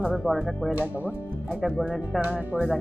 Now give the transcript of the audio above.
ভাবে বড়াটা করে দেখাবো। একটা গোল্ডেন কালার করে।